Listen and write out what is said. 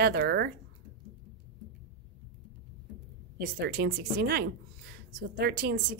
Is 1369. So 1369.